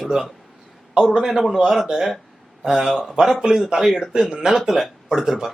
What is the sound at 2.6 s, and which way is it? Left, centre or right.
Speech, centre.